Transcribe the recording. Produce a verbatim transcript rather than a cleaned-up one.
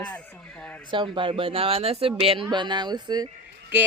સંભાર બનાવવાના છે, બેન બનાવશે. કે.